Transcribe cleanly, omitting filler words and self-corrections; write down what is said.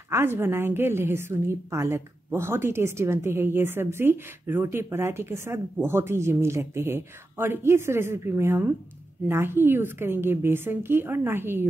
आज बनाएंगे लहसुनी पालक। बहुत ही टेस्टी बनते हैं ये सब्ज़ी, रोटी पराठे के साथ बहुत ही यम्मी लगते हैं। और इस रेसिपी में हम ना ही यूज़ करेंगे बेसन की और ना ही।